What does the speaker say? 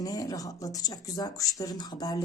Rahatlatacak güzel kuşların haberleri.